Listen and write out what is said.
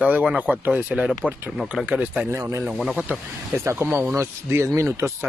De Guanajuato es el aeropuerto, no crean que está en León, Guanajuato. Está como a unos 10 minutos.